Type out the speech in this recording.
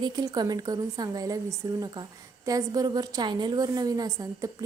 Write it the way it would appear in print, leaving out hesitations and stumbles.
देखील कमेंट करून सांगायला विसरू नका. त्याचबरोबर चॅनलवर नवीन असाल तर.